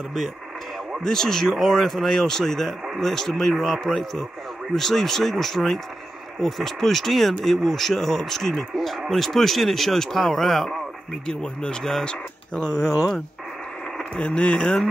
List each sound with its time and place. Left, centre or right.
1.0 s speech: centre
11.2 s speech: centre
12.7 s speech: right
14.1 s speech: left